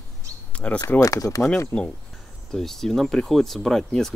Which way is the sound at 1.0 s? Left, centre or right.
Left.